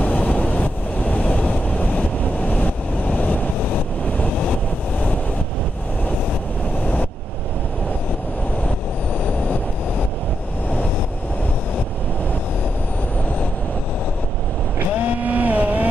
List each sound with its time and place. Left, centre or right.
0.0 s vehicle: left
15.0 s vehicle: right